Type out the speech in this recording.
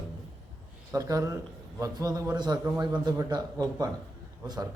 സർക്കാർ വഖഫ് എന്ന് പറയുന്നത് സർക്കാരുമായി ബന്ധപ്പെട്ട വകുപ്പാണ്. അപ്പോൾ സർക്കാർ.